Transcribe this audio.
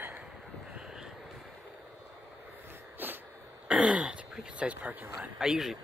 It's a pretty good sized parking lot. I usually